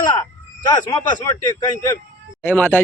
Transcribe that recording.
ચશ્મા બસમાં ટેક કઈ. જય માતાજી.